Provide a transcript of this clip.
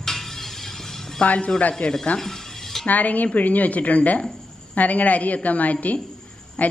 പാൽ ചൂടാക്കി എടുക്കാം. നാരങ്ങയും പിഴിഞ്ഞു വെച്ചിട്ടുണ്ട്. നാരങ്ങയുടെ അരിയൊക്കെ മാറ്റി.